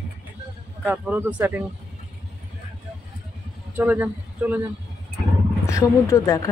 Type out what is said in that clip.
তারপরেও তো সেটিং। চলে যান, চলে যান। সমুদ্র দেখা।